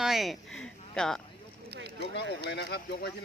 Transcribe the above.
อย ก็ ยกหน้าอกเลยนะครับ ยกไว้ที่